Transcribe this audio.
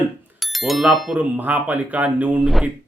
कोल्हापूर महापालिका निवडणुकीत.